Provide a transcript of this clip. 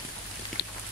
(no speech)